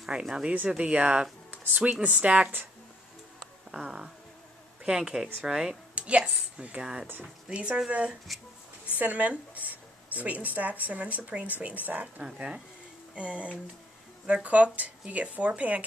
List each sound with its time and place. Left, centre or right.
0.1 s speech: centre
1.5 s a sound: right
1.8 s speech: right
3.3 s music: centre
4.8 s speech: centre
5.9 s a woman's voice: right
12.4 s speech: centre; by 15.8 s right